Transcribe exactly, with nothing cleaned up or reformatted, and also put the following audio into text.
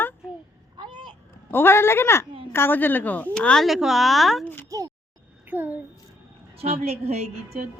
ওখানে লেখে না, কাগজে লেখো। আ লেখো, আ। সব লেখা হয়ে গেছে।